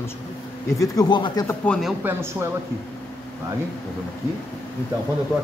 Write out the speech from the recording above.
Evito que o Juanma tenta poner o pé no suelo aqui. Vale? Volvemos aqui. Então, quando eu tô